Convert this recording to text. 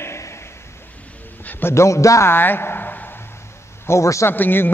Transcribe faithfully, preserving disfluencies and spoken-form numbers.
But don't die over something you can